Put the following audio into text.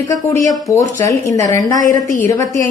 இருக்கக்கூடிய போர்ட்டல் இந்த 2025.